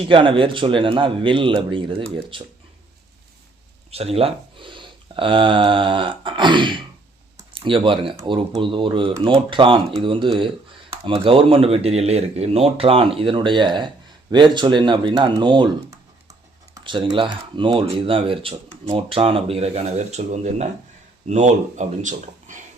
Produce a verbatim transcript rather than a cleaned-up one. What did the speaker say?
க்கான வேர்ச்சொல் என்னென்னா வில் அப்படிங்கிறது வேர்ச்சொல். சரிங்களா? இங்கே பாருங்கள், ஒரு புது ஒரு நோட்ரான், இது வந்து நம்ம கவர்மெண்ட் மெட்டீரியல்லே இருக்குது. நோட்ரான் இதனுடைய வேர்ச்சொல் என்ன அப்படின்னா நோல். சரிங்களா? நோல், இதுதான் வேர்ச்சொல். நோட்ரான் அப்படிங்கிறதுக்கான வேர்ச்சொல் வந்து என்ன? நோல் அப்படின்னு சொல்கிறோம்.